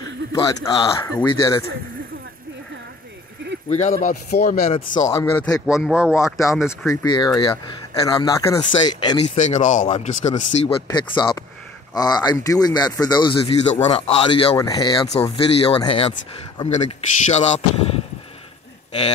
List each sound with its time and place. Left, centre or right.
0.3 s speech: centre
4.0 s speech: left
4.6 s speech: left
5.0 s speech: centre
5.8 s speech: centre
6.9 s speech: centre